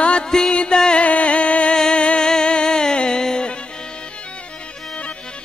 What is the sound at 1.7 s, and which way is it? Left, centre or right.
Music, left.